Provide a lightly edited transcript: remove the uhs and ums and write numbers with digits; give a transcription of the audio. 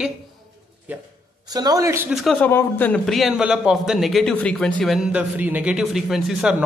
Okay, yeah. So now let's discuss about the pre-envelope of the negative frequency when the negative frequencies are